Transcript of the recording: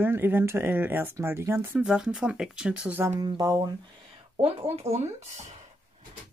Eventuell erstmal die ganzen Sachen vom Action zusammenbauen und.